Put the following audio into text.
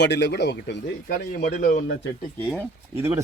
మడిలో కూడా ఒకటి ఉంది. కానీ ఈ మడిలో ఉన్న చెట్టుకి ఇది కూడా.